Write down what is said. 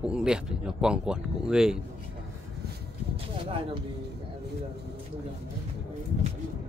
Cũng đẹp thì nó quăng quật cũng ghê.